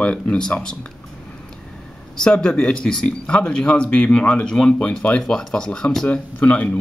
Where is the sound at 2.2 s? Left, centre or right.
Centre.